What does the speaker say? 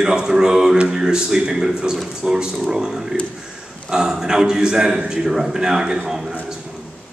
Get off the road and you're sleeping, but it feels like the floor's still rolling under you. And I would use that energy to write. But now I get home and I just want to